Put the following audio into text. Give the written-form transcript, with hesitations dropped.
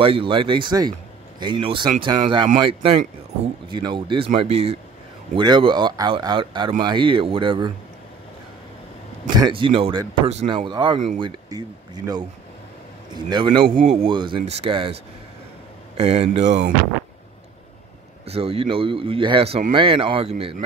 Like they say. And, you know, sometimes I might think, who, you know, this might be whatever out of my head, whatever. That, you know, that person I was arguing with, you know, you never know who it was in disguise. And so, you know, you have some man arguments.